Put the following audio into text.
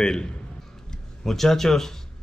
Muchachos,